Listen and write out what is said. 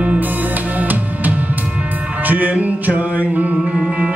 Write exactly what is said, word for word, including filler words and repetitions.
Chiến tranh.